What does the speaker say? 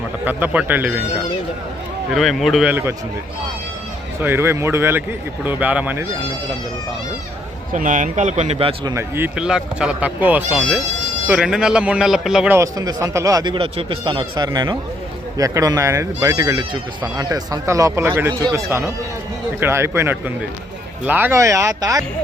అనమాట. పెద్ద పొట్టేళ్ళు ఇవి. ఇంకా 23,000కి వచ్చింది. సో 23,000కి ఇప్పుడు బేరం అనేది అందించడం జరుగుతూ ఉంది. సో నా వెనకాల కొన్ని బ్యాచ్లు ఉన్నాయి. ఈ పిల్ల చాలా తక్కువ వస్తుంది. సో 2 నెలల 3 నెలల పిల్ల కూడా వస్తుంది సంతలో. అది కూడా చూపిస్తాను ఒకసారి నేను. ఎక్కడ ఉన్నాయనేది బయటికి వెళ్ళి చూపిస్తాను, అంటే సంత లోపలికి వెళ్ళి చూపిస్తాను. ఇక్కడ అయిపోయినట్టుంది. లాగోయా తా.